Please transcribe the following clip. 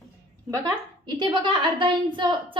बघा इथे बघा अर्धा इंच.